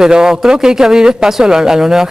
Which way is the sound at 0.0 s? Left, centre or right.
Centre.